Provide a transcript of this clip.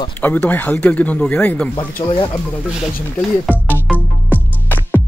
अभी तो भाई हल्की हल्की धुंध हो गई ना एकदम। बाकी चलो यार अब निकलते हैं सीधा जिम के लिए।